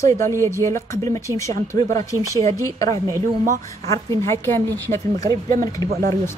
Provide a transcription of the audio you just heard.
الصيدلية ديالك قبل ما تيمشي عند الطبيب راه تيمشي. هذه راه معلومة عارفينها كاملين حنا في المغرب بلا ما نكذبوا على ريوسنا.